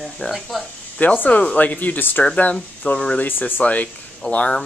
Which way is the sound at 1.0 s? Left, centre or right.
Left.